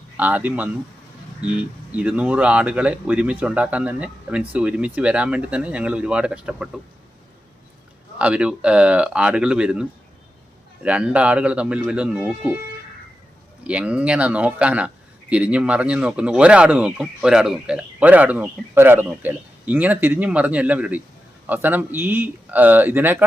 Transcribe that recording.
ആദ്യം വന്നു. ഈ 200 ആടുകളെ ഒരുമിച്ചുണ്ടാക്കാൻ തന്നെ, മീൻസ് ഒരുമിച്ച് വരാൻ വേണ്ടി തന്നെ ഞങ്ങൾ ഒരുപാട് കഷ്ടപ്പെട്ടു. അവർ ആടുകൾ വരുന്നു, രണ്ടാടുകൾ തമ്മിൽ വല്ലതും നോക്കൂ, എങ്ങനെ നോക്കാനാ? തിരിഞ്ഞും മറിഞ്ഞും നോക്കുന്നു. ഒരാട് നോക്കും, ഒരാട് നോക്കില്ല, ഒരാട് നോക്കും, ഒരാട് നോക്കില്ല. ഇങ്ങനെ തിരിഞ്ഞും മറിഞ്ഞും എല്ലാം പരിപാടി. അവസാനം ഈ ഇതിനേക്കാൾ.